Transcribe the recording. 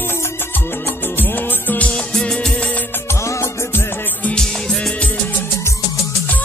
सुर्ख होठों पे आग दहकी है।